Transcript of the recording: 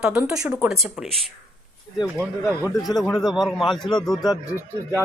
তদন্ত শুরু করেছে পুলিশ। যে ঘন্টাটা ঘন্টে ছিল, ঘন্টাতে মাল ছিল, দুধ দাঁত দৃষ্টি যা।